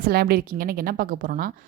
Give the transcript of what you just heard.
எல்லாம் எப்படி இருக்கீங்க? இன்றைக்கி என்ன பார்க்க போகிறோன்னா,